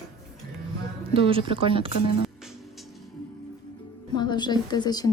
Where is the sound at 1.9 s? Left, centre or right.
Left.